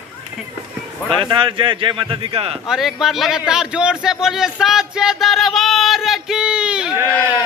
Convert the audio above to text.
लगातार जय जय माता दी का। और एक बार लगातार जोर से बोलिए साचे दरबार की।